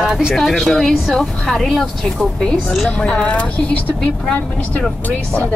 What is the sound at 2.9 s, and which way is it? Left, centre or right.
Speech, centre.